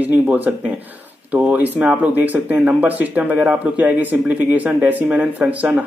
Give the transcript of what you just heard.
Reasoning बोल सकते हैं। तो इसमें आप लोग देख सकते हैं नंबर सिस्टम वगैरह आप लोग की आएगी, simplification, decimal and fraction,